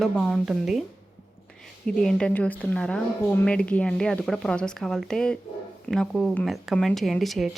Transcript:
బాగుంటుంది. ఇది ఏంటని చూస్తున్నారా? హోమ్ మేడ్ గీ అండి. అది కూడా ప్రాసెస్ కావాలంటే నాకు కమెంట్ చేయండి, షేర్.